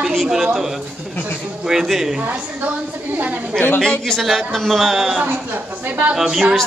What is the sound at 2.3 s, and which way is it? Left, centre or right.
Speech, right.